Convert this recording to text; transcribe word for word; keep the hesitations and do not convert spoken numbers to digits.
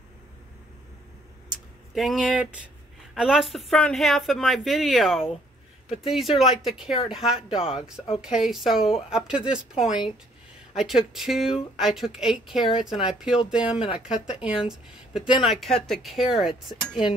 Dang it. I lost the front half of my video. But these are like the carrot hot dogs. Okay, so up to this point, I took two, I took eight carrots and I peeled them and I cut the ends. But then I cut the carrots in.